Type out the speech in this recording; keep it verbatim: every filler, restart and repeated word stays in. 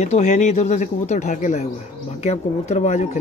ये तो है नहीं इधर उधर से कबूतर उठा के लाए हुए हैं। बाकी आप कबूतरबाज हो।